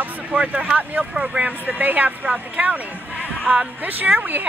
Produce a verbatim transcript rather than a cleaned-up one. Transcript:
Support their hot meal programs that they have throughout the county. Um, this year we